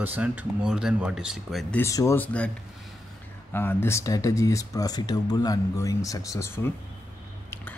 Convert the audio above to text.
More than what is required. This shows that this strategy is profitable and going successful.